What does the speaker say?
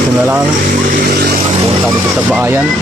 Ito na lang. Punta dito sa bayan.